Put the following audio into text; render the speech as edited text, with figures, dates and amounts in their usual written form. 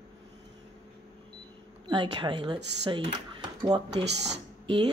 Okay, let's see what this is.